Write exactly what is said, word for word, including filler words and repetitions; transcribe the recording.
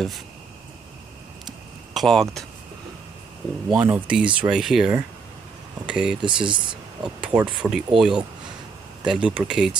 Clogged one of these right here. Okay, this is a port for the oil that lubricates.